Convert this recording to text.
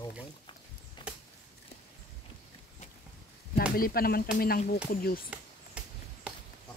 Nabili pa naman kami ng buko juice.